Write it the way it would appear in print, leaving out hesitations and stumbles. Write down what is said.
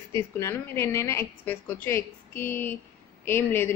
తీసుకున్నాను. మీరు ఎన్నైనా ఎగ్స్ వేసుకోవచ్చు. ఎగ్స్కి ఏం లేదు.